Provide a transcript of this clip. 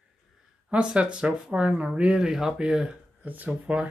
That's it so far, and I'm really happy with it so far.